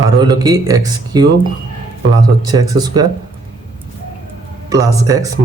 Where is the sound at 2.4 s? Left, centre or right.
Centre.